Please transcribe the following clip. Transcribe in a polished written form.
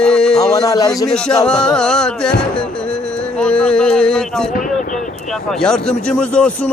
Havana alerjimiz kalmadı. Şehadet. Yardımcımız olsun.